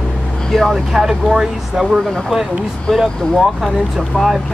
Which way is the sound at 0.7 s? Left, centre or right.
Centre.